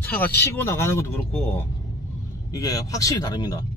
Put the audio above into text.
차가 치고 나가는 것도 그렇고 이게 확실히 다릅니다.